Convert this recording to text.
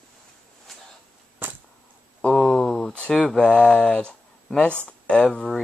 Oh, too bad. Missed every.